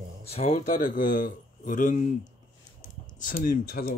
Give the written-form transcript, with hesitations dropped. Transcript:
4월 달에 그 어른 스님 찾아.